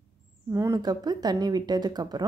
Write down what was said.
3 cup தண்ணி விட்டதுக்கப்புறம்.